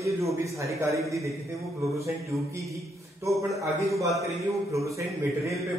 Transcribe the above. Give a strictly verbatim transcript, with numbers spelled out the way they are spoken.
ये जो भी सारी कार्यविधि देखे थे वो फ्लोरोसेंट ट्यूब की थी। तो अपन आगे जो बात करेंगे वो फ्लोरोसेंट मटेरियल पे।